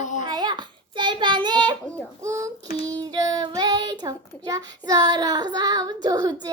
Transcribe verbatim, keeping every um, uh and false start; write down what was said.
하여 쌀판에 붓고 기름을 적셔 썰어서 조제.